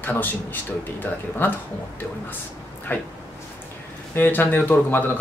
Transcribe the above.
楽しみにしておいていただければなと思っております。はい。チャンネル登録まだの